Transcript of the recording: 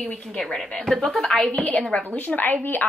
We can get rid of it. The Book of Ivy and the Revolution of Ivy.